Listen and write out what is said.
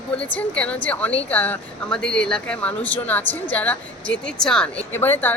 বলেছেন কেন যে অনেক আমাদের এলাকায় মানুষজন আছেন যারা যেতে চান, এবারে তারা।